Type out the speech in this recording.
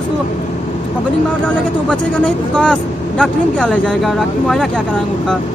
उसको पब्लिक मार डालेगा तो बचेगा नहीं, तो कहाँ डॉक्टरी में क्या ले जाएगा, डॉक्टर मुआयना क्या कराएंगे उनका।